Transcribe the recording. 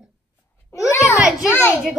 Look at my jiggly jiggle.